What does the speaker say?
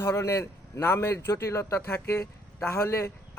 ধরনের নামের জটিলতা থাকে, তাহলে।